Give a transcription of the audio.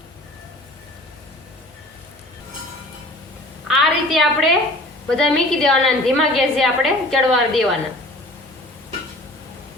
આ રીતે આપણે બધા મૂકી દેવાના અને ધીમા ગેસે આપણે ચડવા દેવાના.